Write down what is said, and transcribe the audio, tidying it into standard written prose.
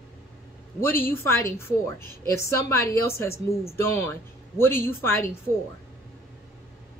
What are you fighting for? If somebody else has moved on, what are you fighting for?